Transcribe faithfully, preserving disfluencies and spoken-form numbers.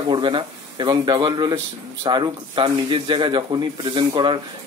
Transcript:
করবে না। এবং ডাবল রোলে শাহরুখ তার নিজের জায়গায় যখনই প্রেজেন্ট করার।